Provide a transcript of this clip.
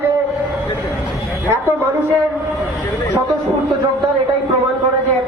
এত মানুষের স্বতঃস্ফূর্ত যোগদান, এটাই প্রমাণ করে যে।